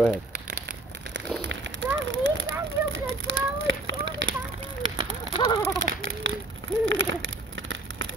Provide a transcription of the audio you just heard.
Ahead. He said you could blow.